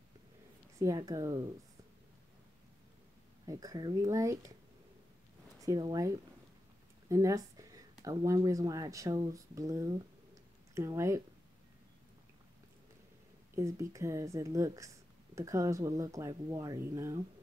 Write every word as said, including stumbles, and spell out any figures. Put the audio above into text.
See how it goes like curvy like. See the white? And that's uh, one reason why I chose blue and white, is because it looks, the colors would look like water, you know?